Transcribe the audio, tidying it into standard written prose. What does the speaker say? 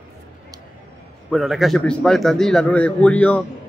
Bueno, la calle principal de Tandil, la 9 de julio.